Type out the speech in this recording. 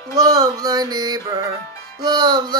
Love thy neighbor, love.